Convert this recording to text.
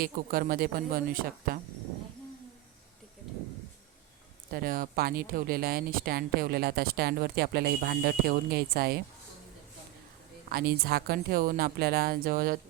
कुकरमध्ये पण बनवू शकता. तर पाणी ठेवलेलं आहे आणि स्टँड ठेवलेलं आहे. आता स्टँडवरती आपल्याला हे भांडं ठेवून घ्यायचं आहे आणि झाकण ठेवून आपल्याला जवळजवळ.